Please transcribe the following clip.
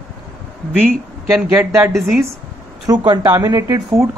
We can get that disease through contaminated food.